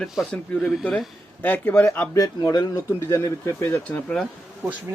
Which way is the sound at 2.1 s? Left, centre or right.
Left.